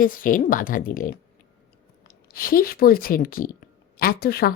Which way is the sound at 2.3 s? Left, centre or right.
Left.